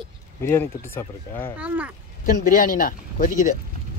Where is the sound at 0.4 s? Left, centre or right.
Centre.